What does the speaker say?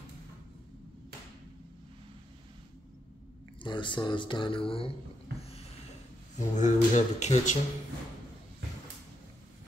Nice sized dining room. Over here we have the kitchen.